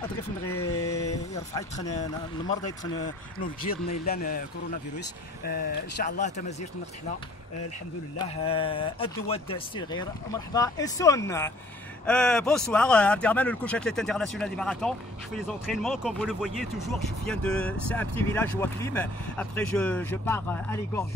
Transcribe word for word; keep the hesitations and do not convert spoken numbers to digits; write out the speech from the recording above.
ادغيف يرفع يتخن المرضى يتخن نولجيضنا الا كورونا فيروس. آه ان شاء الله تمازيرت نختحنا آه الحمد لله. آه الدواد ستيل غير مرحبا اسون. Euh, bonsoir, Abderrahmane, le coach athlète international des marathons. Je fais les entraînements, comme vous le voyez toujours, je viens de, c'est un petit village Ouaklim. Après, je, je pars à les gorges.